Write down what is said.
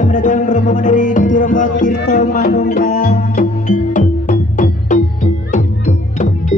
Datang rombongan dari Turonggo Tirto Manunggal.